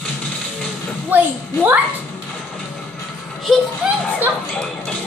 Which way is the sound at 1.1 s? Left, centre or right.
Right.